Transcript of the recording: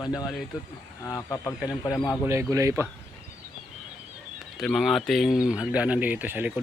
Maganda nga dito. Kapag tanim ka ng mga gulay-gulay pa. Ito yung mga ating hagdanan dito sa likod.